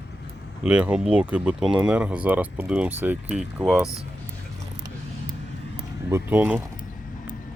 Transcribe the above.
Лего блоки Бетоненерго. Зараз подивимося, який клас бетону.